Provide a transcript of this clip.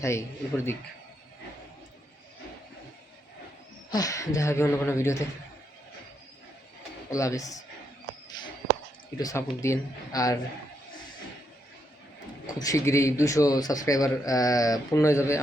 তাই উপর দিক। দেখা হবে অন্য কোনো ভিডিওতে। আল্লাহ হাফেজ। একটু সাপোর্ট দিন, আর খুব শিগগিরই 200 সাবস্ক্রাইবার পূর্ণ হয়ে যাবে।